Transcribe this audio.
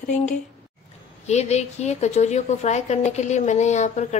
करेंगे। ये देखिए, कचौरियों को फ्राई करने के लिए मैंने यहाँ पर।